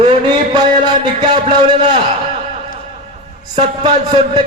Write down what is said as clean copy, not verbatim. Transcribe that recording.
दोन्ही पायाला निकाब लावलेला सतपाल सोनटक्के.